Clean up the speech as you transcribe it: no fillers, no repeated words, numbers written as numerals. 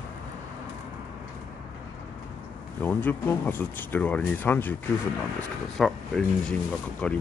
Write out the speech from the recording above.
40分発っつってる割に39分なんですけどさ、エンジンがかかり。